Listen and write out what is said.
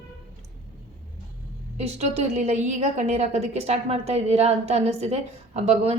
ಇಷ್ಟೊತ್ತು ಇರಲಿಲ್ಲ, ಈಗ ಕಣ್ಣೀರು ಹಾಕೋದಕ್ಕೆ ಸ್ಟಾರ್ಟ್ ಮಾಡ್ತಾ ಇದ್ದೀರಾ ಅಂತ ಅನ್ನಿಸ್ತಿದೆ. ಆ ಭಗವಂತ.